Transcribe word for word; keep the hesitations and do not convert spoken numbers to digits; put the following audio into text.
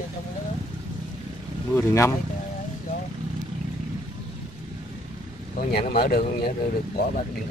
Mưa thì ngâm. Có nhà nó mở được không? Nhớ được, được bỏ ba cái điện.